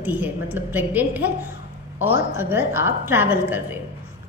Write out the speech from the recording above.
है, मतलब प्रेग्नेंट है, और अगर आप ट्रैवल कर रहे हो।